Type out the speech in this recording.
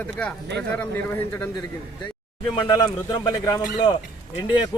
ప్రచారం నిర్వహించడం జరిగింది. మండలం రుద్రంపల్లి గ్రామంలో ఎన్డీఏ.